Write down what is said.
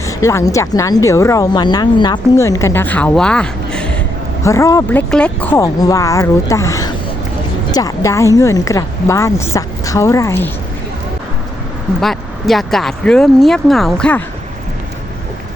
หลังจากนั้นเดี๋ยวเรามานั่งนับเงินกันนะคะว่า รอบเล็กๆของวารุตา จะได้เงินกลับบ้านสักเท่าไหร่ บรรยากาศเริ่มเงียบเหงาค่ะ